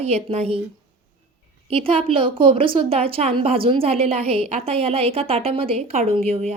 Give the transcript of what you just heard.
येत नाही. इथं आपलं खोबरंसुद्धा छान भाजून झालेलं आहे. आता याला एका ताटामध्ये काढून घेऊया.